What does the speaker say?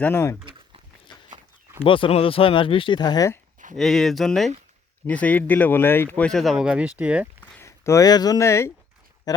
জানেন, বছরের মধ্যে 6 মাস বৃষ্টি থাকে, এর জন্যেই নিচে ইট দিলে বলে ইট পয়সা যাবো গা বৃষ্টি। তো এর জন্যেই।